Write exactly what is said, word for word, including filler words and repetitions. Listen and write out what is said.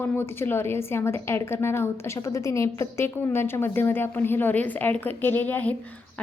मोतीचे laurels यामध्ये add करणार आहोत. अशा पद्धतीने प्रत्येक कुंदनच्या मध्यमध्ये आपण हे लॉरियल्स ॲड क केलेले आहेत.